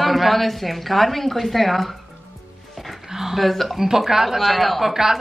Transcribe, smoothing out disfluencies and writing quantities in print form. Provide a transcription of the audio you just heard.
Ponesem karmin koji ste ja. Bez Pokazat